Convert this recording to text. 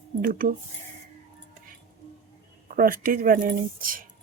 দুটো cross stitch বানিয়ে নিচ্ছি।